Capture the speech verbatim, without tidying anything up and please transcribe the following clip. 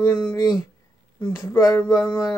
Going to be inspired by my